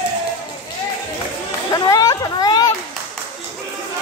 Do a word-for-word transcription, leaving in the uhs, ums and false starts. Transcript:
Turn around, turn around.